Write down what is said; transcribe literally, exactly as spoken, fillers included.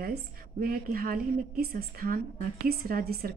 वे है कि हाल ही में किस स्थान किस राज्य सरकार।